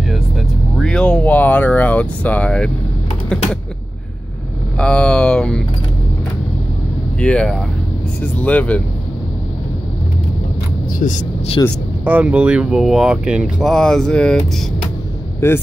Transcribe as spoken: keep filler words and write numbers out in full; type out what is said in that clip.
Yes, that's real water outside. um, yeah, this is living. Just, just unbelievable walk-in closet. This